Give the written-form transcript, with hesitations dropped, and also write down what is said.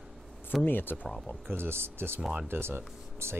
For me, it's a problem because this mod doesn't say.